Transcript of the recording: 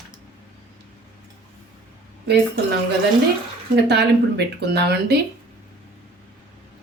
వేసుకున్నాం కదండి. ఇంకా తాలింపుని పెట్టుకుందామండి.